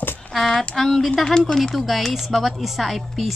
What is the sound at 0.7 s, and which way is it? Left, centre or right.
A woman's voice, centre.